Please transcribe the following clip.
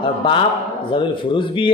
और बाप ज़विल फुरूज़ भी।